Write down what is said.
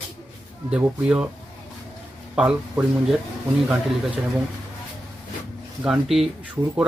দেবপ্রিয় পাল করিমগঞ্জের, উনি গানটি লিখেছেন এবং গানটি সুর করা।